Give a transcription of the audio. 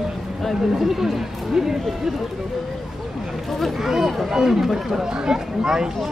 はい。